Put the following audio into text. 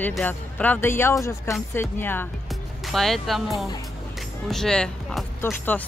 Ребят, правда, я уже в конце дня, поэтому уже то, что